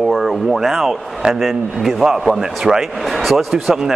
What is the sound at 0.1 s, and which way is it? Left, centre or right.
Speech, centre.